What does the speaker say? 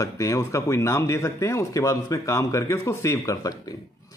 सकते हैं, उसका कोई नाम दे सकते हैं, उसके बाद उसमें काम करके उसको सेव कर सकते हैं।